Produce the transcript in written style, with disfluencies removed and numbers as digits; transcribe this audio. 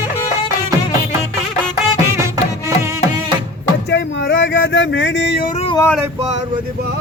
பச்சை மரகத மேனியொரு வாழை பார்வதி.